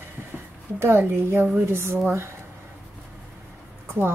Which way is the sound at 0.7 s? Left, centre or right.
Right.